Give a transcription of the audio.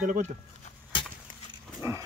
Te lo cuento.